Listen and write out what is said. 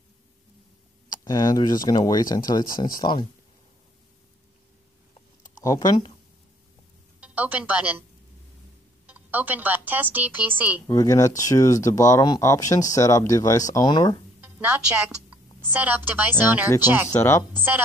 And we're just gonna wait until it's installing. Open. Open button. Open button. Test DPC. We're gonna choose the bottom option, set up device owner. Not checked. Set up device owner. And click on Checked. Set up. Set